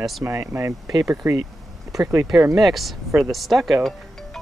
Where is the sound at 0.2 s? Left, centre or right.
Right.